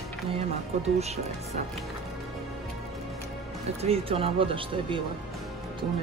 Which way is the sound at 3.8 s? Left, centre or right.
Centre.